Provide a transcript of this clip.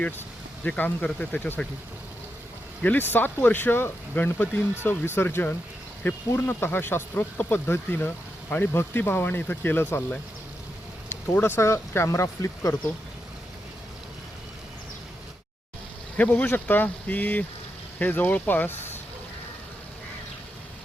जे काम करते त्याच्यासाठी. गेली 7 वर्ष गणपतींचं विसर्जन हे पूर्णतः शास्त्रोक्त पद्धतीनं आणि भक्तिभावाने इथं केलं चाललं आहे. थोडासा कॅमेरा फ्लिप करतो. हे बघू शकता की हे जवळपास.